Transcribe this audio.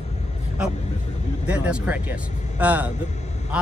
Oh, that's correct, yes.